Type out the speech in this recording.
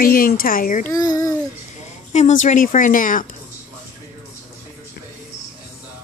Are you getting tired? I'm almost ready for a nap.